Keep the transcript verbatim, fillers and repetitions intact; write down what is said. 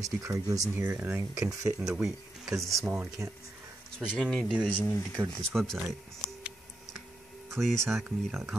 S D card goes in here and then can fit in the Wii, because the small one can't. So what you're gonna need to do is you need to go to this website, please hack me dot com.